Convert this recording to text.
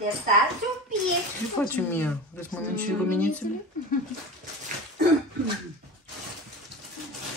Stați un pic. Ce face Mia? Vrei să mănânci luminițele?